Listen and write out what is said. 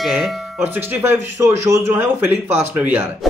हैं और 65 शोज जो है वो फिलिंग फास्ट में भी आ रहे हैं।